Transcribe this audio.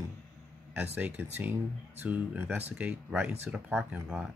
As they continue to investigate right into the parking lot.